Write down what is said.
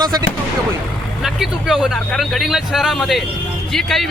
उपयोग होईल? नक्कीच उपयोग होणार, कारण गडहिंग्लज शहरामध्ये जी काही